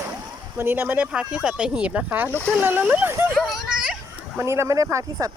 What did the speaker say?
วันนี้เราไม่ได้พักที่สัตหีบนะคะลุกขึ้นแล้วแล้ว วันนี้เราไม่ได้พักที่สัต